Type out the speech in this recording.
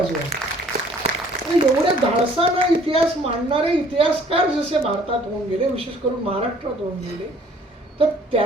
आणि एवढ्या धाडसानं इतिहास मांडणारे इतिहासकार जसे भारतात होऊन गेले, विशेष करून महाराष्ट्रात होऊन गेले, तर त्या.